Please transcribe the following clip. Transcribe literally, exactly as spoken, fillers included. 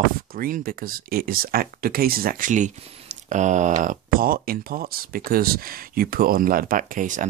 Green because it is act the case is actually uh, part in parts, because you put on like the back case and